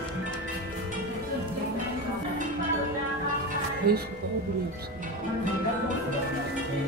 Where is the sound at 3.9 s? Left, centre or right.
Right.